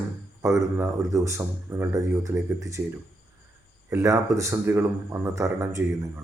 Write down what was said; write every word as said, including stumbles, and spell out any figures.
പകരുന്ന ഒരു ദിവസം നിങ്ങളുടെ ജീവിതത്തിലേക്ക് എത്തിച്ചേരും. എല്ലാ പ്രതിസന്ധികളും അന്ന് തരണം ചെയ്യും നിങ്ങൾ.